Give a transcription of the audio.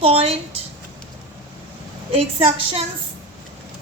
Point exactions.